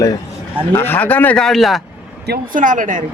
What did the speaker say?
आणि हा का नाही काढला? ते उचून आलं डायरेक्ट.